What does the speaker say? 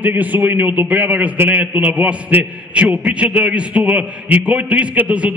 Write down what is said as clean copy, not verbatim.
Интересува и не одобрява разделението на властите, че обича да арестува и който иска да